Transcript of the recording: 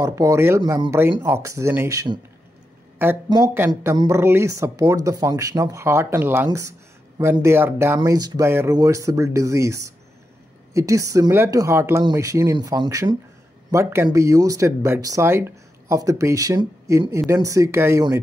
Corporeal membrane oxygenation. ECMO can temporarily support the function of heart and lungs when they are damaged by a reversible disease. It is similar to heart-lung machine in function, but can be used at bedside of the patient in intensive care unit.